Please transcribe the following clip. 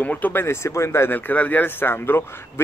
Molto bene, se voi andate nel canale di Alessandro.